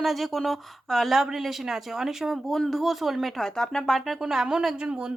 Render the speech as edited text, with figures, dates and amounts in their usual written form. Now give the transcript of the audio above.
না যে কোনো লাভ রিলেশনে আছে, অনেক সময় বন্ধুও সোলমেট হয়। তো আপনার পার্টনার কোনো এমন একজন বন্ধু।